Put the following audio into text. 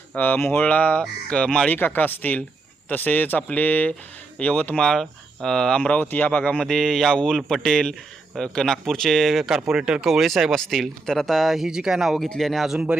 मोहोळला माळी काका असतील, तसेच आपले यवतमाळ, अमरावती या भागामध्ये याऊल पटेल, नागपूरचे कॉर्पोरेटर कवळे साहेब असतील. तर आता ही जी काय नावं घेतली आणि अजून बरीच.